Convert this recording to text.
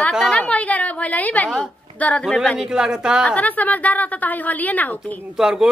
अतना मोई गरवा भइल ही बानी दर्द में बानी। निक लागता। अतना समझदार रहता त हई हलिए ना होकी। तोहर।